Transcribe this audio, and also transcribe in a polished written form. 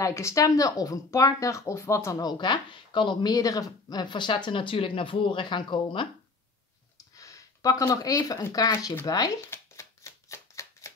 Gelijkgestemde of een partner of wat dan ook. Hè. Kan op meerdere facetten natuurlijk naar voren gaan komen. Ik pak er nog even een kaartje bij.